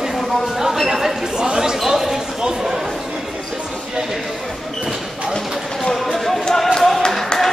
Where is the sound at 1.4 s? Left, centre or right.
Centre.